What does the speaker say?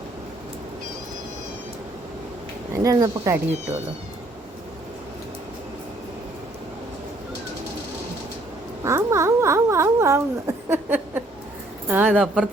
അതിന്റെ ഒന്നപ്പോൾ കടി കിട്ടുമല്ലോ. ആവും ആവും ആവും ആവും ആവുന്ന്. ആ, ഇത് അപ്പുറത്ത്.